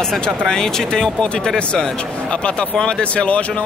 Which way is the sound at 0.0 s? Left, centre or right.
Centre.